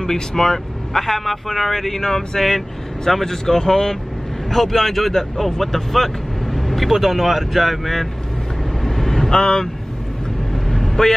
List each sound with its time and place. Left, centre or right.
0.0 s speech: centre
5.6 s vehicle: centre
6.9 s speech: centre
8.8 s vehicle: centre
9.3 s speech: left
10.5 s vehicle: centre